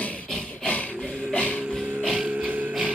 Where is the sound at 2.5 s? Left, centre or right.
Right.